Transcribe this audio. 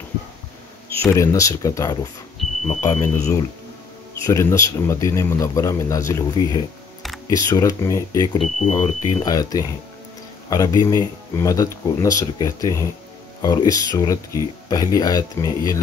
सूरह नस्र का तारुफ़। मकाम नुज़ूल। सूरह नस्र मदीना मुनव्वरा में नाजिल हुई है। इस सूरत में एक रुकू और 3 आयतें हैं। अरबी में मदद को नस्र कहते हैं और इस सूरत की पहली आयत में ये।